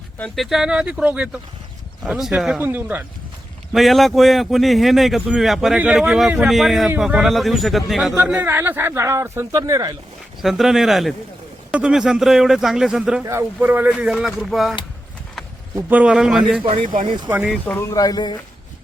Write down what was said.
आणि त्याच्यानं अधिक रोग येतो, म्हणून ते फेकून देऊन राहिले. मग याला कोणी हे नाही का, तुम्ही व्यापाऱ्याकडे किंवा कोणी कोणाला देऊ शकत नाही का आता? संतर नाही राहिलं साहेब, झाडावर संतर नाही राहिलं. संत्र नाही राहिले. तुम्ही संत्र एवढे चांगले संत्र त्या उपरवाल्याची झाली ना कृपा. उपरवाला म्हणजे? पाणी पाणीच पाणी सोडून राहिले.